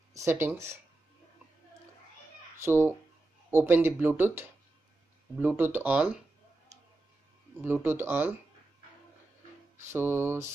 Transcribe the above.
Settings. So open the Bluetooth on, Bluetooth on. So